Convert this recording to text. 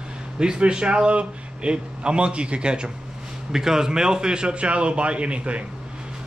These fish shallow, a monkey could catch them because male fish up shallow bite anything.